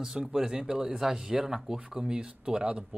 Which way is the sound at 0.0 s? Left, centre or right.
Centre.